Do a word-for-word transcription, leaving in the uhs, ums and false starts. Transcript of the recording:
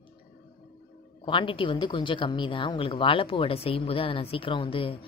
Quantity வந்து கொஞ்சம் கம்மி தான். உங்களுக்கு வாழைப்பூ வடை செய்யும்போது அதை நான் சீக்கிரம் வந்து.